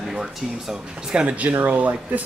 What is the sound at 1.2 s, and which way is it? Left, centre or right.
Speech, right.